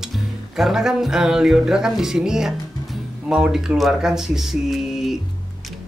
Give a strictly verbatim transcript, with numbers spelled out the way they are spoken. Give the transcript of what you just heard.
Karena kan uh, Lyodra kan di sini mau dikeluarkan sisi.